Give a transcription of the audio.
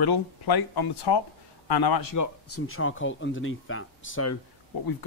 Griddle plate on the top, and I've actually got some charcoal underneath that. So what we've